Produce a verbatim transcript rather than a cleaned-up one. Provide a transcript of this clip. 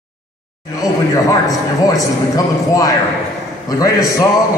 Open your hearts and your voices, become the choir. The greatest song.